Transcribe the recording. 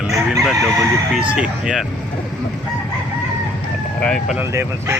May Wimba, WPC. Ayan. Napakarami palang lemon.